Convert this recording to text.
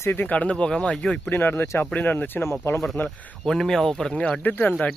விஷயத்தையும் கடந்து போகாமல் ஐயோ இப்படி நடந்துச்சு அப்படி நடந்துச்சு நம்ம புலம்புறதுனால ஒன்றுமே ஆக போகிறதுங்க. அடுத்து அந்த